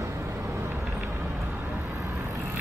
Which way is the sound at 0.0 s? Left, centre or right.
Right.